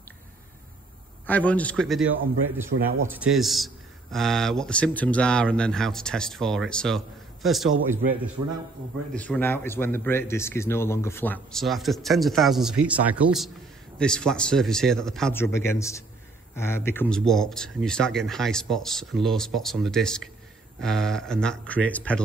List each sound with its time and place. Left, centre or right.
1.2 s speech: centre
2.7 s speech: right
3.1 s speech: centre
9.1 s speech: centre